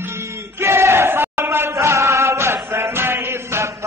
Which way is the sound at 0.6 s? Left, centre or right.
Right.